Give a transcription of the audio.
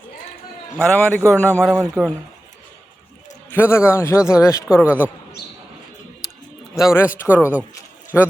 মারামারি করো না, মারামারি করো না। শুয়ে থাকো, শুয়ে থাকো, রেস্ট করো গা, দাও দাও, রেস্ট করো, দাও, শুয়ে।